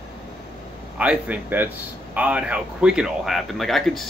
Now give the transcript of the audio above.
I think that's odd how quick it all happened. Like, I could